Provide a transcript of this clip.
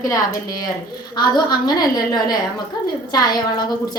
ലാഭല്ലേ? അത് അങ്ങനെയല്ലല്ലോ അല്ലേ? നമുക്ക് ചായ വെള്ളമൊക്കെ കുടിച്ചാൽ.